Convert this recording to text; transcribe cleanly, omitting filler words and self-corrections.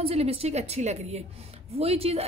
सी lipstick अच्छी लग रही है। वही चीज़।